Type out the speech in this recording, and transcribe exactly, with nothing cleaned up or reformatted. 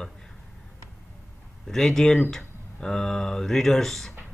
Radiant Readers.